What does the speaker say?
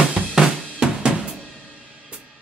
(no speech)